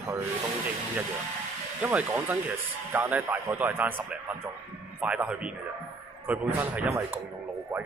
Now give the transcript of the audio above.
東京一樣。因為講真，其實時間咧大概都係爭十零分鐘，唔快得去邊嘅啫。佢本身係因為共用路軌。